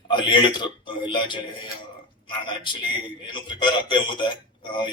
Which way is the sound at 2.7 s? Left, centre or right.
Left.